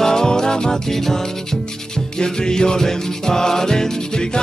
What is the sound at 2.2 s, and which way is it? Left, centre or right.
Music, centre.